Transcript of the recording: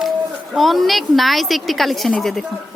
অনেক নাইস একটি কালেকশন, এই যে দেখুন।